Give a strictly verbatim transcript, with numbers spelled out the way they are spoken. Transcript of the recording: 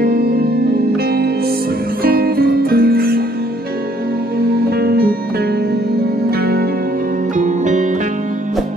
Суйхан Продакшн.